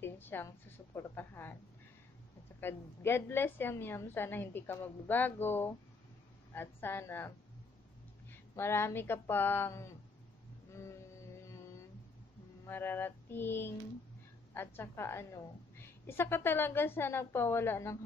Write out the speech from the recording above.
Siyang susuportahan. At saka, God bless Yamyam. Sana hindi ka magbabago. At sana marami ka pang mararating. At saka ano, isa ka talaga sa nagpawala ng